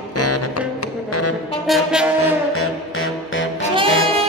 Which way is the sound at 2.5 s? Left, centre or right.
Left.